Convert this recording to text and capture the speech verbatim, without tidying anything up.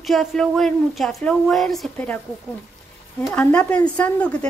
Mucha flower, mucha flowers. Espera, Cucu. Anda pensando que te